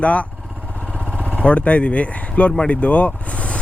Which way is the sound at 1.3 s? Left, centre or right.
Left.